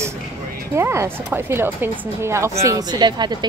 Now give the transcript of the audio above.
Yeah, so quite a few little things in here. Obviously, so they've had a big